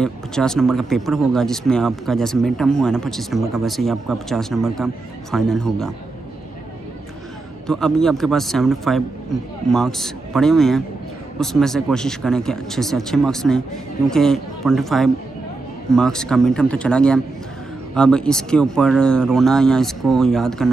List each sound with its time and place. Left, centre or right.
0.0 s speech: centre
7.6 s speech: centre